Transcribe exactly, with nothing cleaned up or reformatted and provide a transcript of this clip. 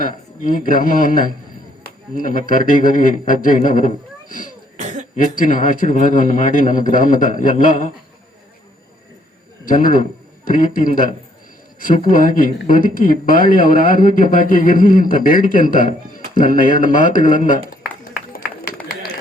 ಈ ಗ್ರಾಮವನ್ನ ನಮ್ಮ ಕರಡಿಗವಿ ಅಜ್ಜಯ್ಯನವರು ಹೆಚ್ಚಿನ ಆಶೀರ್ವಾದವನ್ನು ಮಾಡಿ ನಮ್ಮ ಗ್ರಾಮದ ಎಲ್ಲ ಜನರು ಪ್ರೀತಿಯಿಂದ ಸುಖವಾಗಿ ಬದುಕಿ ಬಾಳಿ ಅವರ ಆರೋಗ್ಯ ಭಾಗ್ಯ ಇರಲಿ ಅಂತ ಬೇಡಿಕೆ ಅಂತ ನನ್ನ ಎರಡು ಮಾತುಗಳನ್ನ.